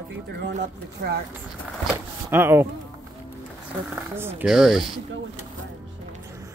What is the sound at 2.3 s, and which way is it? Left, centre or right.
Speech, centre.